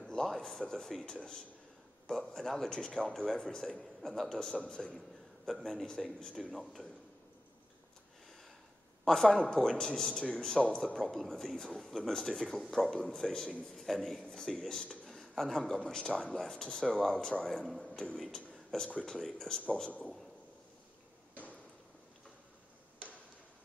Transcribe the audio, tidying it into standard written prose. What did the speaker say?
Life for the fetus, but an allergist can't do everything, and that does something that many things do not do. My final point is to solve the problem of evil, the most difficult problem facing any theist, and I haven't got much time left, so I'll try and do it as quickly as possible.